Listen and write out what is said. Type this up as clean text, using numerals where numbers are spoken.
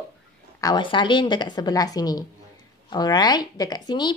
Awak salin dekat sebelah sini. Alright, dekat sini.